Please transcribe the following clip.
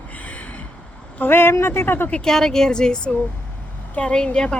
હવે એમ નથી થતું કે ક્યારે ઘેર જઈશું, ક્યારે ઇન્ડિયા.